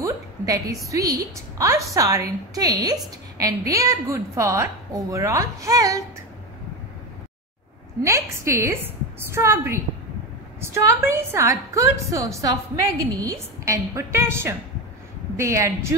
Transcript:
That is sweet or sour in taste, and they are good for overall health. Next is strawberry. Strawberries are good source of manganese and potassium. They are